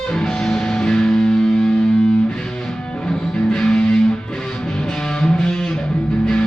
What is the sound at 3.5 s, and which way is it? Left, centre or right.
Music, centre.